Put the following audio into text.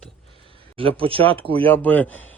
Для початку я би.